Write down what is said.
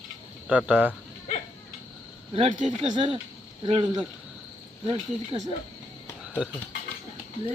टाटा. रडते कसं रे? रडून दाख, रडते कसं.